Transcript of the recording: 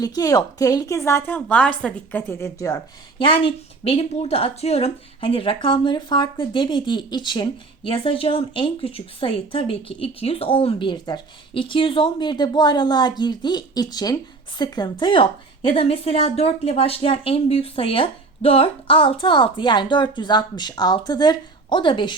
Yok. Tehlike zaten varsa dikkat edin diyorum. Yani benim burada atıyorum hani rakamları farklı demediği için yazacağım en küçük sayı tabii ki 211'dir. 211'de bu aralığa girdiği için sıkıntı yok. Ya da mesela 4 ile başlayan en büyük sayı 4, 6, 6 yani 466'dır. O da 5.